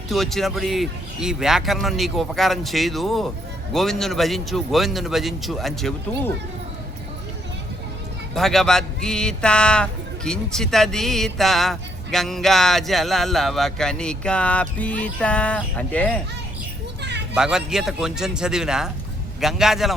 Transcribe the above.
వచ్చినప్పుడు ఈ వ్యాకరణం నీకు ఉపకారం చేయదు, గోవిందుని భజించు, గోవిందుని భజించు అని చెబుతూ భగవద్గీత కించితదీత గంగా జల లవకనికా పీత అంటే భగవద్గీత కొంచెం చదివినా గంగాజలం.